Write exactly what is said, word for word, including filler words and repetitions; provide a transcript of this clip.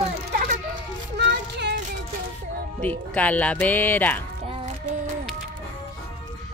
Small candy. Di calavera. Calavera.